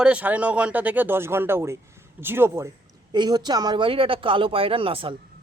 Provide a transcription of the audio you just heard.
9.5 ঘন্টা থেকে 10 ঘন্টা উড়ে জিরো পড়ে। এই হচ্ছে আমার বাড়ির একটা কালো পায়রার নাসাল।